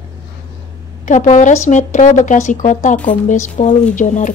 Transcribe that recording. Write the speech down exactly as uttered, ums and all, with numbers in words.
Kapolres Metro Bekasi Kota Kombes Pol Wijonar.